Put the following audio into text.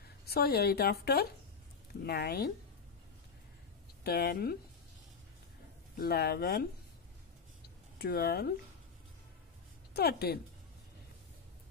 So 8 after 9, 10, 11, 12, 13.